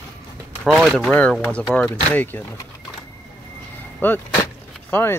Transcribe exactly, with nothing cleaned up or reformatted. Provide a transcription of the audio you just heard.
Probably the rare ones have already been taken. But fine.